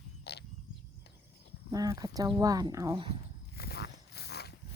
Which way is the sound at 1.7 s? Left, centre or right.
Centre.